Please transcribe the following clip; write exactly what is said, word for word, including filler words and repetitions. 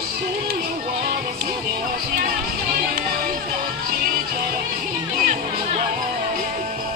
是用我的思念和心。温柔的季节，与你无关。